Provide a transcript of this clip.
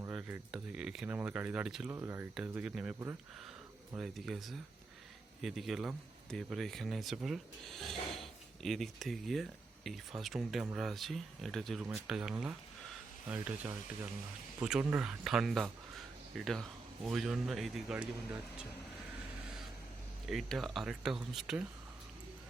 আমরা রেডটা থেকে এখানে আমাদের গাড়ি দাঁড়িয়ে ছিল, গাড়িটা থেকে নেমে পড়ে আমরা এদিকে এসে এদিকে এলাম। দিয়ে পরে এখানে এসে পরে এদিক থেকে গিয়ে এই ফার্স্ট রুমটা আমরা আছি। এটা হচ্ছে রুমে একটা জানলা, আর এটা হচ্ছে আরেকটা জানলা। প্রচণ্ড ঠান্ডা এটা, ওই জন্য এইদিকে গাড়ি যেমন যাচ্ছে। এইটা আরেকটা হোমস্টে।